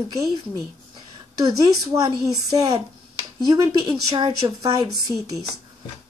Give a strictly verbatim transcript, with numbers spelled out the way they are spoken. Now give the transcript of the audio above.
Gave me. To this one he said, "You will be in charge of five cities."